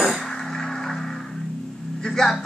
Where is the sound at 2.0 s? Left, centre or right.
Centre.